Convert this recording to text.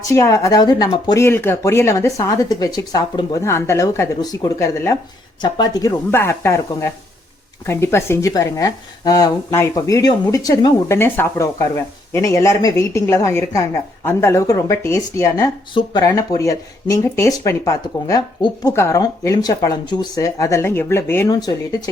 பச்சையா, அதாவது நம்ம பொரியலை வந்து சாதத்துக்கு வச்சு சாப்பிடும்போது அந்த அளவுக்கு அது ருசி கொடுக்கறது இல்ல. சப்பாத்திக்கு ரொம்ப ஆப்டா இருக்குங்க. கண்டிப்பா செஞ்சு பாருங்க. நான் இப்ப வீடியோ முடிச்சதுமே உடனே சாப்பிட உட்காருவேன். ஏன்னா எல்லாருமே வெயிட்டிங்ல தான் இருக்காங்க. அந்த அளவுக்கு ரொம்ப டேஸ்டியான சூப்பரான பொரியல். நீங்க டேஸ்ட் பண்ணி பார்த்துக்கோங்க. உப்பு காரம், எலுமிச்சப்பழம் ஜூஸ் அதெல்லாம் எவ்வளவு வேணும்னு சொல்லிட்டு.